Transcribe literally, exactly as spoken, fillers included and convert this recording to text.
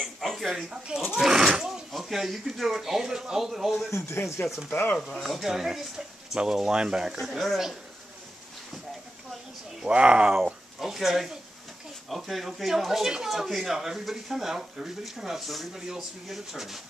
Okay. Okay. Okay. Okay, you can do it. Hold it, hold it, hold it. Dan's got some power behind him. Okay. Yeah. My little linebacker. All right. Wow. Okay. Okay, okay, now hold Don't push it it. Okay, now everybody come out. Everybody come out so everybody else can get a turn.